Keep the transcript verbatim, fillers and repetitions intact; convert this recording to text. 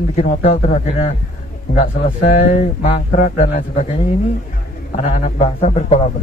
Bikin hotel terus akhirnya nggak selesai, mangkrak dan lain sebagainya. Ini anak-anak bangsa berkolaborasi.